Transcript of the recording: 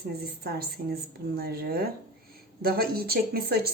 İsterseniz bunları daha iyi çekmesi.